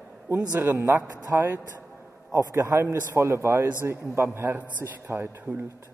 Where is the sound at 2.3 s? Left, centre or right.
Right.